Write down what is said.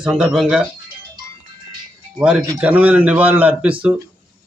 సందర్భంగా వారికి ఘనమైన నివాళులు అర్పిస్తూ.